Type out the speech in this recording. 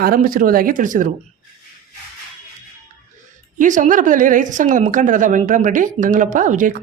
ಆರಂಭಿಸಿರುವುದಾಗಿ ತಿಳಿಸಿದರು. ಈ ಸಂದರ್ಭದಲ್ಲಿ ರೈತ ಸಂಘದ ಮುಖಂಡರಾದ ವೆಂಕಟರಾಮರೆಡ್ಡಿ, ಗಂಗಲಪ್ಪ, ವಿಜಯ್.